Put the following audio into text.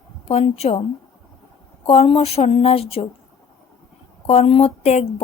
পঞ্চম, কর্মসন্ন্যাস যোগ, কর্মত্যাগ।